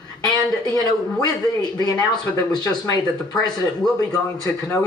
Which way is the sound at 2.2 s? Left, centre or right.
Left.